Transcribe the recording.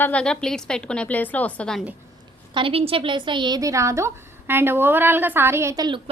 దగ్గర ప్లీట్స్ పెట్టుకునే ప్లేస్లో వస్తుందండి, కనిపించే ప్లేస్లో ఏది రాదు. అండ్ ఓవరాల్గా సారీ అయితే లుక్.